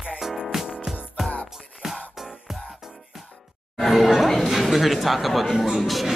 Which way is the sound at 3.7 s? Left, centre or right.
Centre.